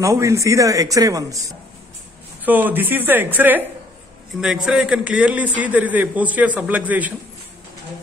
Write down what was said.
Now we will see the X-ray once. So this is the X-ray. In the X-ray you can clearly see there is a posterior subluxation.